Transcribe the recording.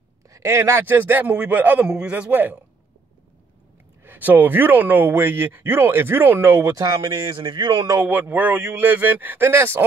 And not just that movie, but other movies as well. So if you don't know where if you don't know what time it is, and if you don't know what world you live in, then that's